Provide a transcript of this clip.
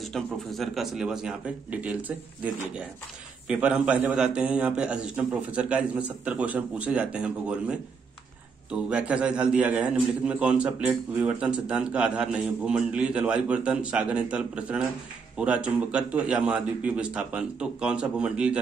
Assistant professor का syllabus यहाँ पे डिटेल से दे दिया गया है। पेपर हम पहले बताते हैं यहाँ पे असिस्टेंट प्रोफेसर का, जिसमें 70 क्वेश्चन पूछे जाते हैं भूगोल में। तो व्याख्या सहित हल दिया गया है। निम्नलिखित में कौन सा प्लेट विवर्तन सिद्धांत का आधार नहीं है? भूमंडलीय जलवायु परिवर्तन, सागर तल प्रसरण, पूरा चुंबकत्व या महाद्वीपीय विस्थापन। तो कौन सा भूमंडलीय